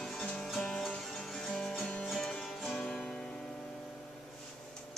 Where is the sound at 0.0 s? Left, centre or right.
Centre.